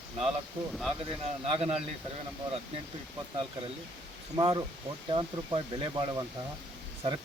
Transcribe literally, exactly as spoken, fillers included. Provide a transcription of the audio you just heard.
ನಾಲ್ಕು ನಾಗದಿನ Naganahalli survey number ಹದಿನೆಂಟು ಇಪ್ಪತ್ನಾಲ್ಕರಲ್ಲಿ ಸುಮಾರು ಕೋಟ್ಯಾಂತರ ರೂಪಾಯಿ ಬೆಲೆ ಬಾಳುವಂತಹ.